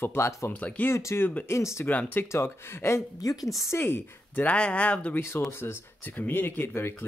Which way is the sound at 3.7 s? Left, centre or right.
Left.